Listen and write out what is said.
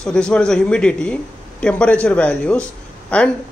So this one is a humidity, temperature values and